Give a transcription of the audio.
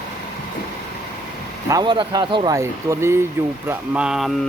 ถามว่าราคาเท่าไหร่ ตัวนี้อยู่ประมาณ